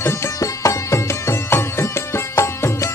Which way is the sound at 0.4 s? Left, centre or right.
Left.